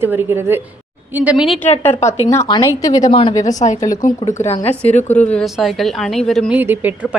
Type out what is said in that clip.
வருகிறது. இந்த mini tractor பார்த்திங்கன்னா அனைத்து விதமான விவசாயிகளுக்கும் கொடுக்குறாங்க. சிறு குறு விவசாயிகள் அனைவருமே இதை பெற்று.